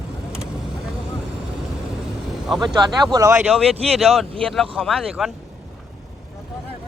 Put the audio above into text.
เอาไปจอดแนวพูดเอาไว้ เดี๋ยวเวที เดี๋ยวเพียรเราเข้ามาสิก่อน